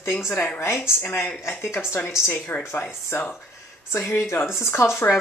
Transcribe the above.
Things that I write, and I think I'm starting to take her advice. So here you go. This is called Forever.